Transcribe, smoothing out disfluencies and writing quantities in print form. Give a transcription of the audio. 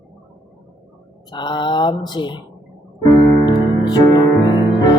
สามสี่ ช่วงเวลา